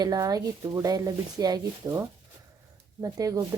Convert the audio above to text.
ಎಲ್ಲ ಆಗಿತ್ತು, ಬುಡ ಎಲ್ಲ ಬಿಡಿಸಿ ಆಗಿತ್ತು. ಮತ್ತು ಗೊಬ್ಬರ.